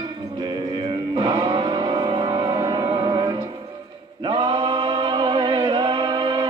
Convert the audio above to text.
Day and night, night.